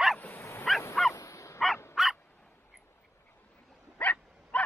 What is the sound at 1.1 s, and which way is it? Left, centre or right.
Dog, left.